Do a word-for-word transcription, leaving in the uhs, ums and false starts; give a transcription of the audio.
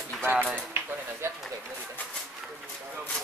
i ba đây. Con này là Z một bảy mươi gì đấy.